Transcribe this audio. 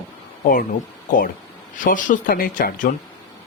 অর্ণব কর। ষষ্ঠ স্থানে চারজন।